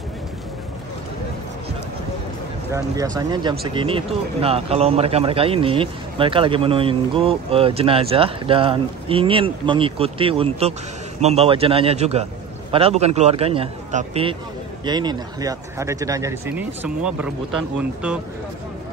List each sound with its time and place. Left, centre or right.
3.2 s speech: centre